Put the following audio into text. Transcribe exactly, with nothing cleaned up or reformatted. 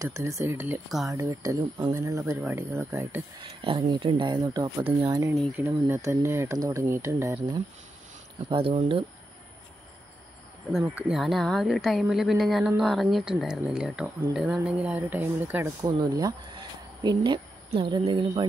മുറ്റത്തിന് സൈഡിൽ കാട് വെട്ടലും അങ്ങനെയുള്ള പരിപാടികളൊക്കെ ആയിട്ട് ഇറങ്ങിയിട്ടുണ്ടായിരുന്നു കേട്ടോ. അപ്പോൾ അത് ഞാൻ എണീക്കണ മുന്നേ തന്നെ ഏട്ടൻ തുടങ്ങിയിട്ടുണ്ടായിരുന്നു. അപ്പോൾ അതുകൊണ്ട് നമുക്ക് ഞാൻ ആ ഒരു ടൈമിൽ പിന്നെ ഞാനൊന്നും അറിഞ്ഞിട്ടുണ്ടായിരുന്നില്ല കേട്ടോ. ഉണ്ടെന്നുണ്ടെങ്കിൽ ആ ഒരു ടൈമിൽ കിടക്കുകയൊന്നുമില്ല. പിന്നെ അവരെന്തെങ്കിലും പണി.